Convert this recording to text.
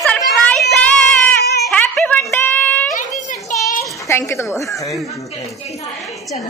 Surprise है। Happy birthday. Thank you तो बोल। Thank you, thank you. चलो।